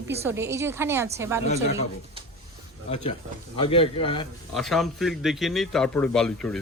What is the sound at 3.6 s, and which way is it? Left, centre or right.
Speech, centre.